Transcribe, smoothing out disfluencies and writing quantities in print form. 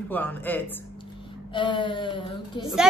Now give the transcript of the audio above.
People on earth. Okay.